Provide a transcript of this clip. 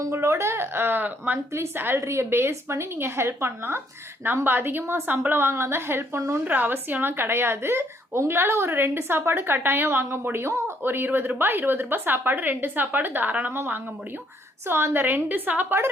உங்களோட monthly சேலரியை base பண்ணி நீங்கள் ஹெல்ப் பண்ணலாம். நம்ம அதிகமாக சம்பளம் வாங்கலாம் தான் ஹெல்ப் பண்ணணுன்ற அவசியம்லாம் கிடையாது. உங்களால் ஒரு 2 சாப்பாடு கட்டாயம் வாங்க முடியும். ஒரு 20 ரூபாய் 20 ரூபாய் சாப்பாடு, 2 சாப்பாடு தாராளமாக வாங்க முடியும். ஸோ அந்த 2 சாப்பாடு.